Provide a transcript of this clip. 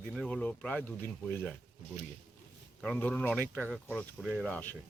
দিনের হলেও প্রায় দুদিন হয়ে যায় গড়িয়ে, কারণ ধরুন অনেক টাকা খরচ করে এরা আসে।